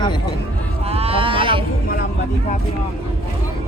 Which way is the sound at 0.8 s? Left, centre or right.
Centre.